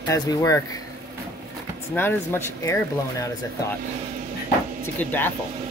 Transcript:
As we work, it's not as much air blown out as I thought. It's a good baffle.